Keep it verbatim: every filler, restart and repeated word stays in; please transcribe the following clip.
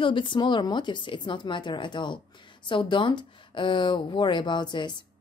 Little bit smaller motifs, it's not matter at all. So don't uh, worry about this.